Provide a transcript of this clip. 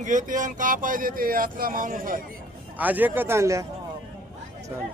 घेते आणि कापाय देते, यातला माणूस आहे. आज एकच आणल्या. चालेल.